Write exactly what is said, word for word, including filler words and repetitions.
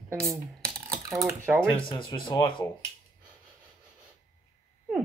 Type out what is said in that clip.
And have a look, shall we? ten cents recycle. Hmm.